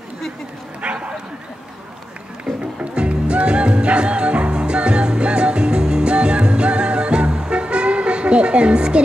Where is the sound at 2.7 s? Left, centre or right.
Right.